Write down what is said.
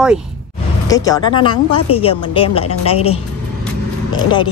Cái chỗ đó nó nắng quá, bây giờ mình đem lại đằng đây đi. Để đây đi.